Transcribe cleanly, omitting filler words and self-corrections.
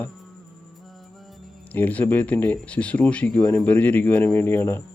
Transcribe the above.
എലിസബത്തിന്റെ ശുശ്രൂഷിക്കുവാനും പരിചരിക്കുവാനും വേണ്ടിയാണ്.